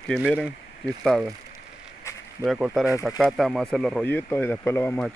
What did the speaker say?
Aquí miren, aquí está, ve. Voy a cortar ese zacate, vamos a hacer los rollitos y después lo vamos a echar.